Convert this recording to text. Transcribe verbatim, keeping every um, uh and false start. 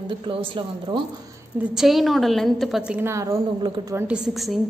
வந்து க்ளோஸில் வந்துடும். இந்த செயினோட லென்த்து பார்த்தீங்கன்னா அரௌண்ட் உங்களுக்கு twenty six inch.